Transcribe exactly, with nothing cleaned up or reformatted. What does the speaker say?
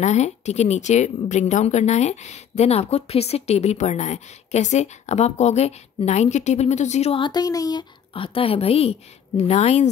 है, ठीक है, नीचे ब्रिंग डाउन करना है। Then आपको फिर से टेबल पढ़ना है। कैसे? अब आप कहोगे नाइन के टेबल में तो ज़ीरो आता ही नहीं है। आता है भाई, नाइन।